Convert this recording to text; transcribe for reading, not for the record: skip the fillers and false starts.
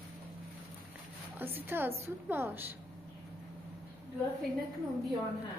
آزیتا، زود باش. دو فکر نکنم بیان هم.